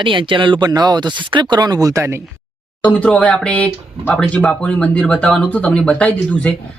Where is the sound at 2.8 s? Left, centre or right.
Centre.